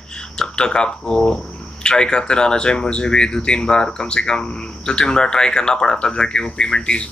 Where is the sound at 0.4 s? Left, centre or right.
Left.